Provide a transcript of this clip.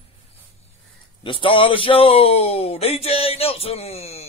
The star of the show, DJ Nelson.